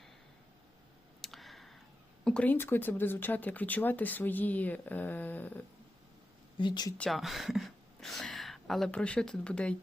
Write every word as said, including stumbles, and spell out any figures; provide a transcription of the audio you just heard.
Українською це буде звучати як відчувати свої е, відчуття. Але про що тут буде?